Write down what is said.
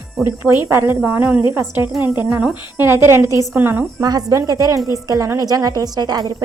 ఉడికిపోయి పర్లేదు బాగానే ఉంది. ఫస్ట్ అయితే నేను తిన్నాను. నేనైతే 2 తీసుకున్నాను. మా హస్బెండ్కి అయితే 2 తీసుకెళ్ళాను. నిజంగా టేస్ట్ అయితే అదిరిపోయింది.